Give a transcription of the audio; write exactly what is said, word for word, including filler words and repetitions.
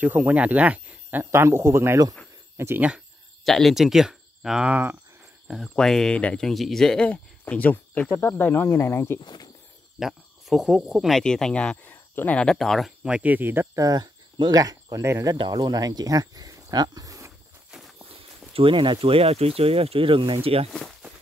Chứ không có nhà thứ hai. Đó, toàn bộ khu vực này luôn anh chị nhá. Chạy lên trên kia. Đó, quay để cho anh chị dễ hình dung cái chất đất đây nó như này này anh chị. Đó, khúc khúc khúc này thì thành chỗ này là đất đỏ rồi, ngoài kia thì đất uh, mỡ gà, còn đây là đất đỏ luôn rồi anh chị ha. Đó. Chuối này là chuối chuối chuối chuối rừng này anh chị ơi.